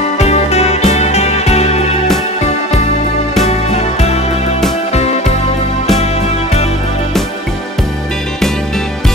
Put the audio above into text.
(no speech)